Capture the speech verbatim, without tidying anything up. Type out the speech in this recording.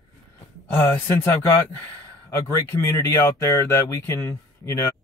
Uh, since I've got a great community out there that we can, you know,